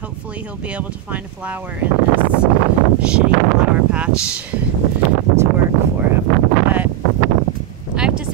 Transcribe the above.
Hopefully he'll be able to find a flower in this shitty flower patch to work for him. But I have to